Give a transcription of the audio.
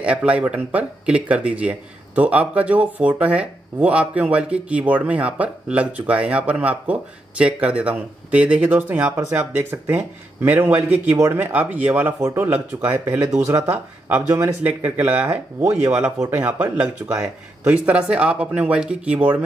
Apply button पर click कर दीजिए। तो आपका जो फोटो है वो आपके मोबाइल के कीबोर्ड में यहाँ पर लग चुका है। यहाँ पर मैं आपको चेक कर देता हूँ। तो ये देखिए दोस्तों, यहाँ पर से आप देख सकते हैं मेरे मोबाइल के कीबोर्ड में अब ये वाला फोटो लग चुका है। पहले दूसरा था, अब जो मैंने सिलेक्ट करके लगाया है वो ये वाला फोटो यहाँ पर लग चुका है। तो इस तरह से आप अपने मोबाइल की कीबोर्ड में।